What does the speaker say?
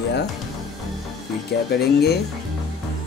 या फिर क्या करेंगे?